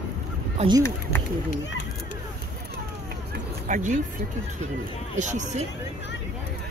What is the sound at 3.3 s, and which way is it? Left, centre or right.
Music, right.